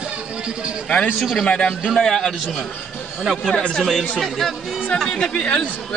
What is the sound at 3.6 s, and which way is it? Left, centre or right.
Speech, left.